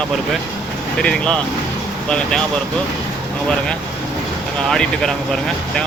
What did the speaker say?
பருப்பு தெரியுதுங்களா? பாருங்கள், தேங்காய் பருப்பு அங்கே பாருங்கள், அங்கே ஆடிட்டு இருக்கிறாங்க பாருங்கள். தேங்காய்.